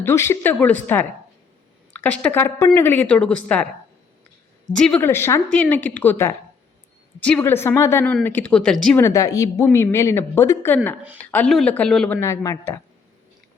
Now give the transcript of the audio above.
ದೂಷಿತಗೊಳಿಸ್ತಾರೆ, ಕಷ್ಟ ಕಾರ್ಪಣ್ಯಗಳಿಗೆ ತೊಡಗಿಸ್ತಾರೆ, ಜೀವಗಳ ಶಾಂತಿಯನ್ನು ಕಿತ್ಕೋತಾರೆ, ಜೀವಗಳ ಸಮಾಧಾನವನ್ನು ಕಿತ್ಕೋತಾರೆ, ಜೀವನದ ಈ ಭೂಮಿ ಮೇಲಿನ ಬದುಕನ್ನು ಅಲ್ಲೋಲ ಕಲ್ಲೋಲವನ್ನಾಗಿ ಮಾಡ್ತಾರೆ.